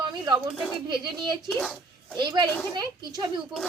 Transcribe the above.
আমি লবণটাকে ভেজে নিয়েছি। এইবার এখানে কিছু আমি উপকরণ।